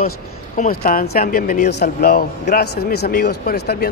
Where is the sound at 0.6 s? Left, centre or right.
Left.